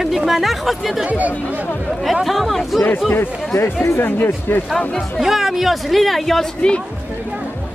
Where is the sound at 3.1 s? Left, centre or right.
Left.